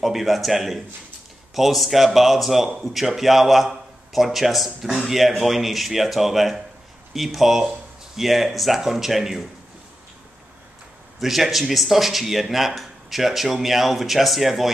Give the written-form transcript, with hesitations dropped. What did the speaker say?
Obywateli. Polska bardzo ucierpiała podczas II wojny światowej i po jej zakończeniu. W rzeczywistości jednak Churchill miał w czasie wojny.